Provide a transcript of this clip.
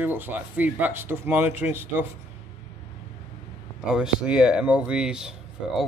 It looks like feedback stuff, monitoring stuff. Obviously, yeah, MOVs for